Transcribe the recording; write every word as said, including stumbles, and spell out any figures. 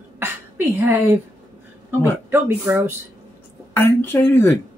Behave. Don't be, don't be gross. I didn't say anything.